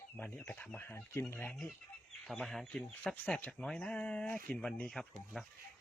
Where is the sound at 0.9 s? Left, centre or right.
Left.